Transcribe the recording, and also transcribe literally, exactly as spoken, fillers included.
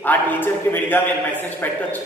ఆ టీచర్కి విడిగా మీరు మెసేజ్ పెట్టొచ్చు.